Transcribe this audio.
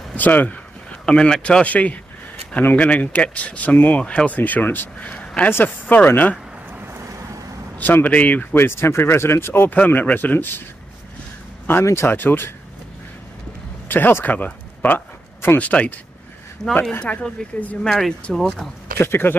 So I'm in Laktaši and I'm going to get some more health insurance. As a foreigner, somebody with temporary residence or permanent residence, I'm entitled to health cover, but from the state. Not entitled because you're married to local. Just because